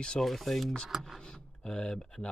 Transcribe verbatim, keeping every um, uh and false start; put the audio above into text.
Sort of things. Um, and